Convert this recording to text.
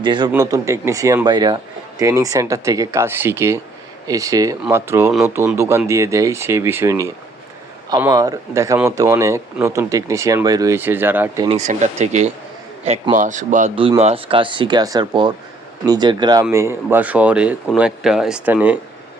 যেসব নতুন টেকনিশিয়ান ভাইরা ট্রেনিং সেন্টার থেকে কাজ শিখে এসে মাত্র নতুন দোকান দিয়ে দেয় সেই বিষয় নিয়ে। আমার দেখা মতো অনেক নতুন টেকনিশিয়ান ভাই রয়েছে যারা ট্রেনিং সেন্টার থেকে 1 মাস বা 2 মাস কাজ শিখে আসার পর নিজের গ্রামে বা শহরে কোনো একটা স্থানে।